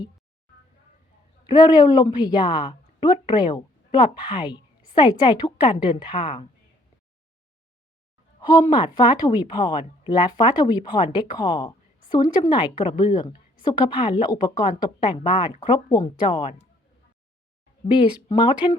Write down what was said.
เรือเร็วลมพญา รวดเร็ว ปลอดภัย ใส่ใจทุกการเดินทาง โฮมมาร์ทฟ้าทวีพร และฟ้าทวีพรเดคคอร์ ศูนย์จำหน่ายกระเบื้อง สุขภัณฑ์และอุปกรณ์ตกแต่งบ้านครบวงจร บีชเมาน์เทน